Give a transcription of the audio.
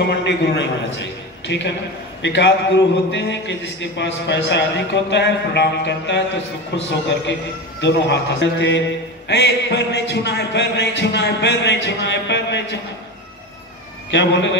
घमंडी गुरु नहीं होना चाहिए, ठीक है ना। एक आध गुरु होते हैं कि जिसके पास पैसा अधिक होता है, प्रणाम करता है तो उसको खुश होकर के दोनों हाथ थे, पैर नहीं छूना है, पैर नहीं छूना है, पैर नहीं छूना है, पैर नहीं छूना। क्या बोले?